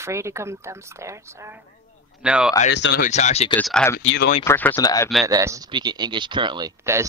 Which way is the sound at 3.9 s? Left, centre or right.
Left.